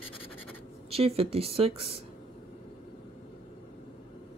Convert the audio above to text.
G56.